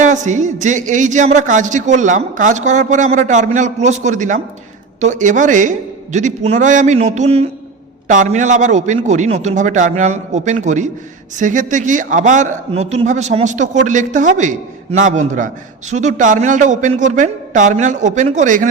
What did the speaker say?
আসি যে এই যে আমরা কাজটি করলাম, কাজ করার পরে আমরা টার্মিনাল ক্লোজ করে দিলাম। তো এবারে যদি পুনরায় আমি নতুন টার্মিনাল আবার ওপেন করি, নতুনভাবে টার্মিনাল ওপেন করি, সেক্ষেত্রে কি আবার নতুনভাবে সমস্ত কোড লিখতে হবে? না বন্ধুরা, শুধু টার্মিনালটা ওপেন করবেন। টার্মিনাল ওপেন করে এখানে